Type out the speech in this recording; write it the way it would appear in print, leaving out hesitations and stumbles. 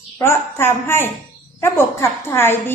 เพราะทำให้ระบบขับถ่ายดี